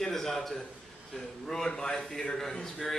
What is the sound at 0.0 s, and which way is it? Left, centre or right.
A man's voice, centre.